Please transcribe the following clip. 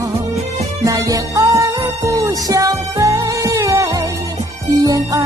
那燕儿不想飞，燕儿。